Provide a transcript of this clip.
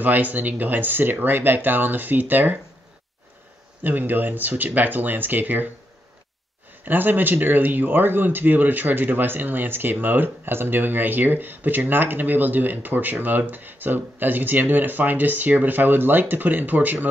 Device, then you can go ahead and sit it right back down on the feet there. Then we can go ahead and switch it back to landscape here. And as I mentioned earlier, you are going to be able to charge your device in landscape mode, as I'm doing right here, but you're not going to be able to do it in portrait mode. So as you can see, I'm doing it fine just here, but if I would like to put it in portrait mode,